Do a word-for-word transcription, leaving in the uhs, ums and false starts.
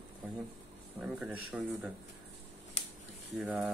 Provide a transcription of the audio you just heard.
For him. I'm gonna show you the Akira.